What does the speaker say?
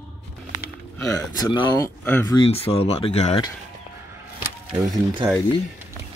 Alright, so now I've reinstalled back the guard. Everything tidy.